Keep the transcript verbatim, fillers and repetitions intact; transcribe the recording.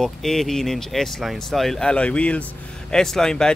eighteen inch S-line style alloy wheels, S-line badge.